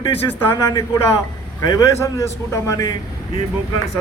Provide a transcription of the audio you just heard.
స్థానాన్ని కూడా కైవసం చేసుకుంటామని ఈ ముఖ.